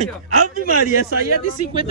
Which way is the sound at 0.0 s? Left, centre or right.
Right.